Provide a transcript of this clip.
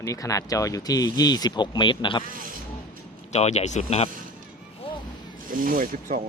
นี้ขนาดจออยู่ที่ 26 เมตรนะครับ จอใหญ่สุดนะครับ เป็นหน่วย 12